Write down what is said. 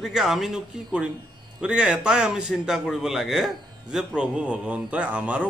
গতিকে আমিনো কি কৰিম? গতিকে এটাই আমি চিন্তা কৰিব লাগে যে প্ৰভু ভগৱন্তই আমাৰো।